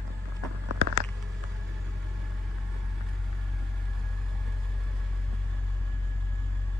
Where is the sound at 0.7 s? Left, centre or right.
Right.